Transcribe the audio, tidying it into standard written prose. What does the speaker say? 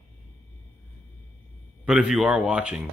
But if you are watching,